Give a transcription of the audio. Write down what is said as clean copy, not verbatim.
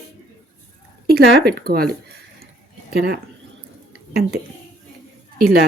ఇలా పెట్టుకోవాలి ఇక్కడ, అంతే. ఇలా.